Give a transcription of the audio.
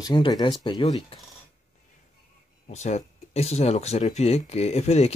En realidad es periódica. O sea, esto es a lo que se refiere, que f de x.